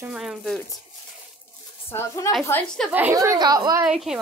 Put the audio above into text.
My own boots. Stop trying to punch the balloon. I forgot why I came.